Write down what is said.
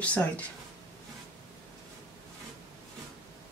Side.